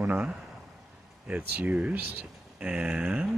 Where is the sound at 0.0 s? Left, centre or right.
Right.